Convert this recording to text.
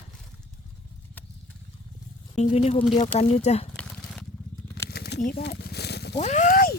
ยังอยู่ในห่มเดียวกันอยู่จ้ะ อีกอ่ะ ว้าย